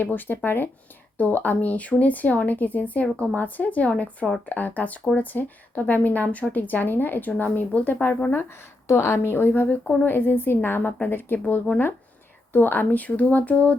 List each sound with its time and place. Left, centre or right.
0.0 s a woman's voice: left
8.4 s a woman's voice: left